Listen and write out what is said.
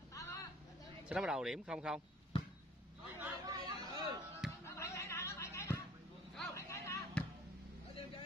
Sẽ bắt đầu điểm 0-0.